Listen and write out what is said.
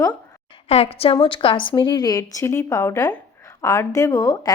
1 চামচ Kashmiri red chilli powder আর দেব।